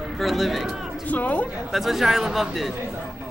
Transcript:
For a living. So? That's what Shia LaBeouf did.